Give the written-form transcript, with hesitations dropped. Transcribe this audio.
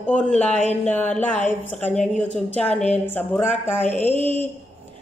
Online live sa kanyang YouTube channel sa Boracay, eh.